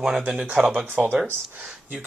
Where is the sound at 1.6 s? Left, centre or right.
Right.